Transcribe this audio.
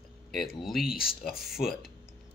At least a foot.